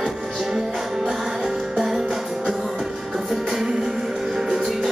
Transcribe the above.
J'aime la balle, balle dans ton camp. Qu'en fais-tu? Veux-tu?